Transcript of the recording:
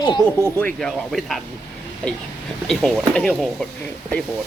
โหเกือบออกไม่ทัน ไอ้โหดไอ้โหดไอ้โหด